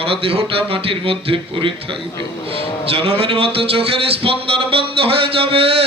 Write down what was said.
দেহটা মাটির মধ্যে পড়ে থাকবে, জনমের মতো চোখের স্পন্দন বন্ধ হয়ে যাবে।